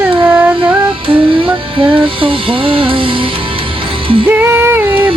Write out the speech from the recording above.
Wala na akong magagawa. Di.